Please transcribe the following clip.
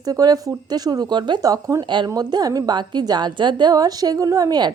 করে ফুটতে শুরু করবে তখন এর মধ্যে আমি বাকি যা যা দেওয়ার সেগুলো আমি অ্যাড।